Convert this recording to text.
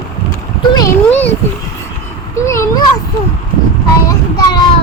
তুমি এমনি আসছো। দাঁড়াও।